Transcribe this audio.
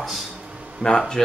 Not just.